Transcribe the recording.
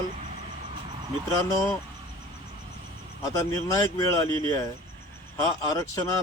मित्रांनो, आता निर्णायक वेळ आलेली आहे. हा आरक्षणा.